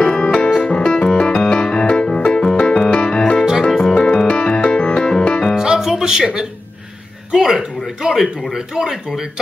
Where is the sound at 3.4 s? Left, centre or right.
Centre.